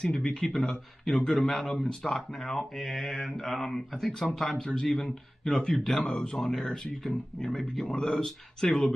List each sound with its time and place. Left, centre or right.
0.0 s speech: left
0.5 s speech: centre
1.1 s speech: left